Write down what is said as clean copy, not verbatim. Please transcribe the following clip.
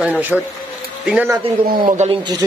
Tayo ng short. Tingnan natin kung magaling si